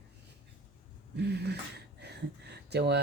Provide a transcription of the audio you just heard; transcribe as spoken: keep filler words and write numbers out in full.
จังว่า